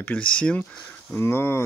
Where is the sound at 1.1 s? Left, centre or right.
Left.